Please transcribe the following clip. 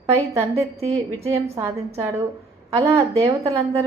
పై దండెత్తి విజయం సాధించాడు. అలా దేవతలందరూ.